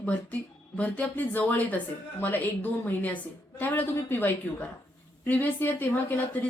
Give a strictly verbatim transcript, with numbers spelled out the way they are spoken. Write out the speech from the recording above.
भरती भरती आपली जवळ येत असेल, तुम्हाला एक दोन महिने असेल, त्यावेळेला तुम्ही P Y Q करा. प्रिव्हियस इयर तेव्हा केला तरी.